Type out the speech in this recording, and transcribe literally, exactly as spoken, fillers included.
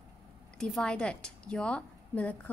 divided your